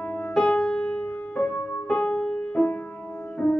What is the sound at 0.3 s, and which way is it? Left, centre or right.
Music, centre.